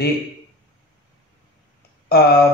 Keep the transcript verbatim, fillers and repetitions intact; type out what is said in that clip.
Uh,